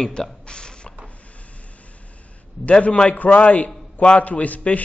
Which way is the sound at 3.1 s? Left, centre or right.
Left.